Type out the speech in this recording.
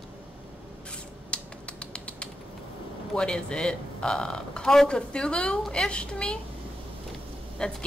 What is it? Call of Cthulhu-ish to me. That's